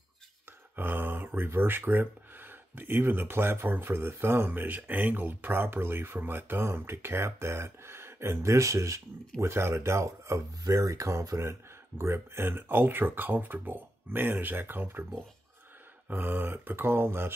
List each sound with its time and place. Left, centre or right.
0.7 s speech: right
9.4 s speech: right
16.1 s speech: right